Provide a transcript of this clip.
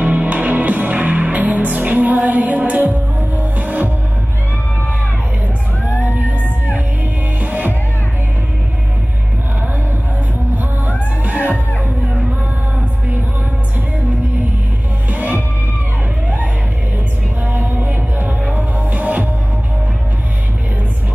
It's what you do, it's what you see. I know if I'm haunting you, you must be haunting me. It's where we go, it's